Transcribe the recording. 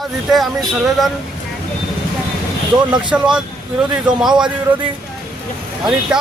आज इथे आम्ही सर्वजण जो नक्षलवाद विरोधी, जो माओवादी विरोधी आणि त्या